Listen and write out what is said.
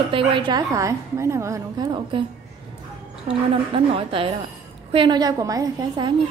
Tay quay trái phải, máy này ngoại hình cũng khá là ok, không có đến nỗi tệ đâu ạ. Khuyên đôi dây của máy là khá sáng nha.